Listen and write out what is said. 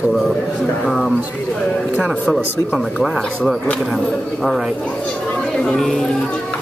Though. He kind of fell asleep on the glass. Look at him. All right. We